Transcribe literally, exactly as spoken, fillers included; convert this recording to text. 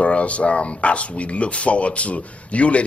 For us um, as we look forward to you ladies.